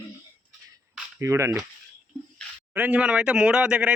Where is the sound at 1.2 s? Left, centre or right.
Right.